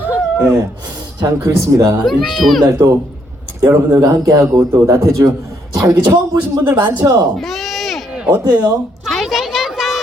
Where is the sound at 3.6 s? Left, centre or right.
Right.